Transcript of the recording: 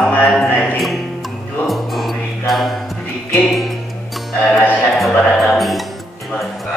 Ahmad Najib untuk memberikan sedikit nasihat kepada kami. Terima kasih.